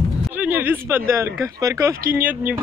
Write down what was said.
Женя без подарка. Парковки нет, не.